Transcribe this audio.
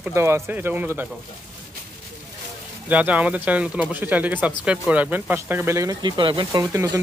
দেওয়া আছে, এটা অন্যটা দেখো। যা যা আমাদের চ্যানেল নতুন অবশ্যই চ্যানেলটিকে সাবস্ক্রাইব করে রাখবেন, পাশে থাকা বেল আইকনে ক্লিক করে রাখবেন পরবর্তী নতুন।